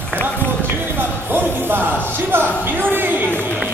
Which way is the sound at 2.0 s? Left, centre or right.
Right.